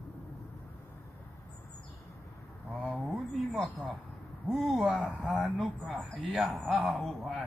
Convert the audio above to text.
Aunimaka, huahanuka, ya.